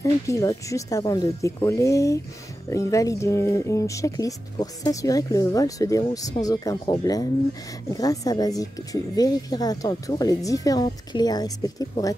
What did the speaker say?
Un pilote, juste avant de décoller, il valide une checklist pour s'assurer que le vol se déroule sans aucun problème. Grâce à Basic, tu vérifieras à ton tour les différentes clés à respecter pour être